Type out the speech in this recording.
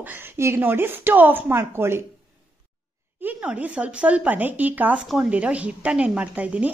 ಈಗ ನೋಡಿ, stove off ಮಾಡ್ಕೊಳ್ಳಿ. ಈಗ ನೋಡಿ, ಸ್ವಲ್ಪ ಸ್ವಲ್ಪನೇ ಈ ಕಾಸ್ಕೊಂಡಿರೋ ಹಿಟ್ಟನ್ನು ಏನು ಮಾಡ್ತಾ ಇದ್ದೀನಿ,